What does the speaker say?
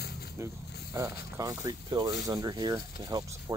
New concrete pillars under here to help support.